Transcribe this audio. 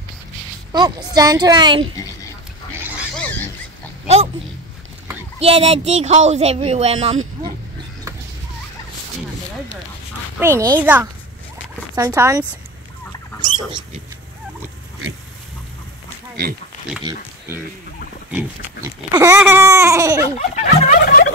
Oh, it's starting to rain. Oh, yeah, they dig holes everywhere, Mum. Me neither. Sometimes. Hey!